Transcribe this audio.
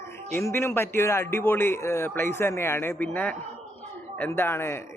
എന്തിനും പറ്റിയ ഒരു അടിപൊളി പ്ലേസ് തന്നെയാണ്. പിന്നെ എന്താണ്?